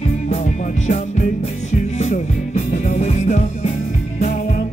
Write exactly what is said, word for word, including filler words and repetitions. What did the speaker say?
How much I miss you so. But now it's done. Now I'm